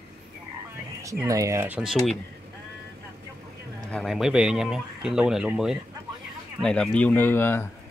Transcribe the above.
Này Sansui này. Hàng này mới về anh em nhé. Cái lô này lô mới đấy. Này là Pioneer.